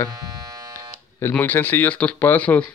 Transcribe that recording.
Es muy sencillo estos pasos.